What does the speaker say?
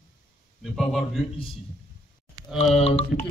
Ne pas avoir lieu ici.